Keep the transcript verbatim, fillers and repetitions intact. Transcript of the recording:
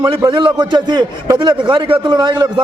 మళ్ళీ ప్రజల్లోకి వచ్చేసి ప్రజల యొక్క కార్యకర్తలు, నాయకుల యొక్క.